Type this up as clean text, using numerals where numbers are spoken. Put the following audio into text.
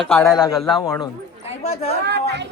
काढायला लागल ना म्हणून.